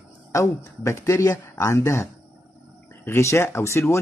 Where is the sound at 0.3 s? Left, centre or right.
Left.